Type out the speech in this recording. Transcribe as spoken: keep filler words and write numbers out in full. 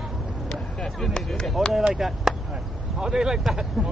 All day like that. All day like that.